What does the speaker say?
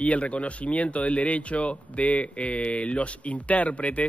Y el reconocimiento del derecho de los intérpretes.